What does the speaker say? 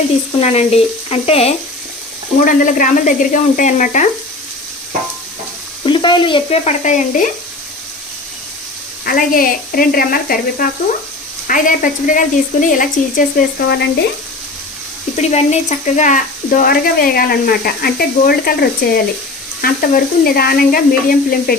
తీసుకున్నానండి. అంటే 300 గ్రాముల దగ్గరగా ఉంటాయన్నమాట. ఉల్లిపాయలు ఎక్కువే పడతాయండి. అలాగే 2 రెమ్మల కరివేపాకు, 5-6 పచ్చిమిరపకాయలు తీసుకుని ఇలా చీల్చేసి వేసుకోవాలండి. ఇప్పుడు ఇవన్నీ చక్కగా దోరగా వేగాలన్నమాట. అంటే గోల్డ్ కలర్ వచ్చేయాలి. అంతవరకు నిదానంగా మీడియం ఫ్లేమ్ పెట్టి.